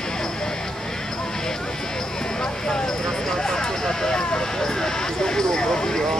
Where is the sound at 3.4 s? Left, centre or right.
Centre.